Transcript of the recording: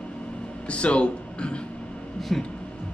So.